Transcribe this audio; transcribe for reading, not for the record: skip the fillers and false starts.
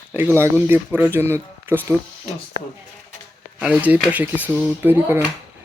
এগুলো আগুন দিয়ে পোড়ার জন্য প্রস্তুত। আর এই যে এই পাশে কিছু তৈরি করা।